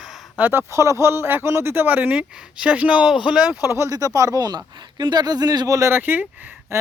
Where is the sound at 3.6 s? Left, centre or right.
Right.